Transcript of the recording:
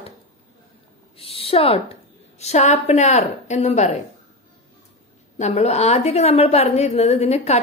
Short, sharpener എന്നും പറയും. നമ്മൾ ആദ്യമൊക്കെ നമ്മൾ പറഞ്ഞിരുന്നത് ഇതിന്.